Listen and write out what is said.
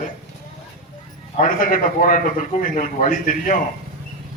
அடுத்த கட்ட போராட்டத்திற்கும் எங்களுக்கு வழி தெரியும்.